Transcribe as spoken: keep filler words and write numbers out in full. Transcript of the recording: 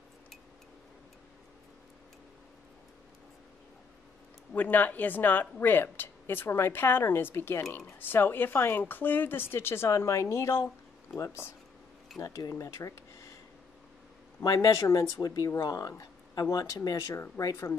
would not is not ribbed. It's where my pattern is beginning. So if I include the stitches on my needle, whoops, not doing metric, my measurements would be wrong. I want to measure right from